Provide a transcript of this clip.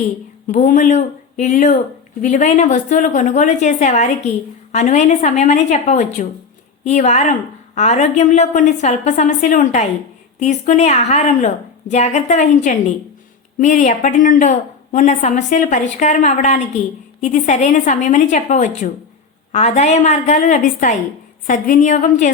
భూములు, ఇళ్ళు, విలువైన వస్తువులు కొనుగోలు చేసేవారికి అనువైన సమయమని చెప్పవచ్చు. ఈ వారం ఆరోగ్యంలో కొన్ని స్వల్ప సమస్యలు ఉంటాయి. తీసుకునే ఆహారంలో జాగ్రత్త వహించండి. మీరు ఎప్పటి నుండో ఉన్న సమస్యలు పరిష్కారం అవడానికి ఇది సరైన సమయమని చెప్పవచ్చు. ఆదాయ మార్గాలు లభిస్తాయి. సద్వినియోగం.